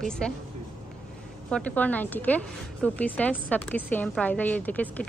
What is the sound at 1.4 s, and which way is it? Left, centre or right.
Speech, centre.